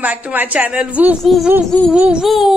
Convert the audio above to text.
Back to my channel. Woo woo woo woo woo woo.